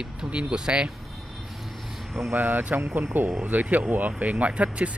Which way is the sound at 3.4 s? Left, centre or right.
Right.